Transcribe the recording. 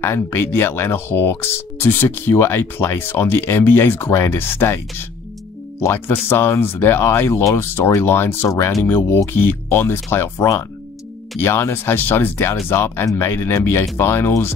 and beat the Atlanta Hawks to secure a place on the NBA's grandest stage. Like the Suns, there are a lot of storylines surrounding Milwaukee on this playoff run. Giannis has shut his doubters up and made an NBA Finals.